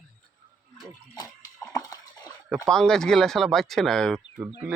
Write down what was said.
পাঙ্গাস গেলে শালা বাজছে না।